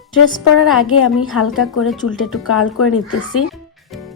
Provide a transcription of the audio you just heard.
Dress পরার আগে আমি হালকা করে চুলটা একটু কার্ল করে নিতেছি।